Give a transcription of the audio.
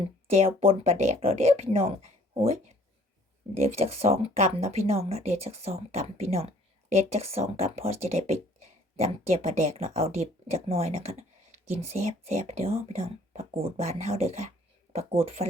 แจ่วป่นปลาแดกแล้วเด้อพี่น้องโอ้ย เดี๋ยวจักสองกำเนาะพี่น้องเนาะเดี๋ยวจักสองกำพี่น้องเด็ดจักสองกำพอจะได้ไป จำเจียวปลาแดกเนาะเอาดิบจักหน่อยนะคะกินแซ่บแซ่บเด้อพี่น้องผักกูดบ้านเฮาเด้อค่ะผักกูดฝ